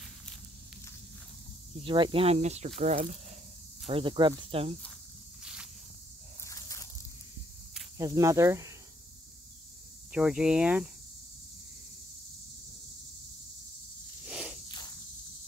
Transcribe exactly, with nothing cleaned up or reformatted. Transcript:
He's right behind Mister Grubb, or the Grubstone. His mother, Georgianne.